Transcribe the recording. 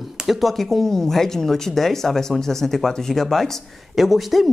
Eu tô aqui com um Redmi Note 10, a versão de 64 GB. Eu gostei